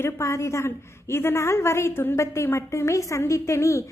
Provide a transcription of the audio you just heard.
பாதிதான். இதனால் வரை துன்பத்தை மட்டுமே சந்தித்த நீ.